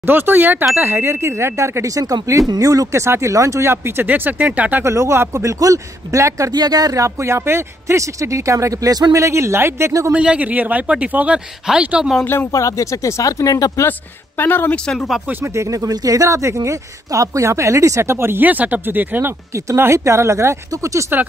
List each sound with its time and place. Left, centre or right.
0.0 s speech: right
2.4 s speech: right
3.7 s speech: right
4.8 s speech: right
6.5 s speech: right
9.2 s speech: right
10.1 s speech: centre
12.5 s speech: left
14.4 s speech: left
15.4 s speech: right
19.5 s speech: right